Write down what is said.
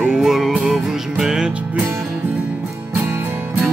What love was meant to be.